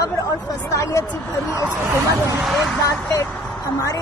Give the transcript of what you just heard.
और फस्ताइयत से भरी इस हुकूमत ने एक बार फिर हमारे।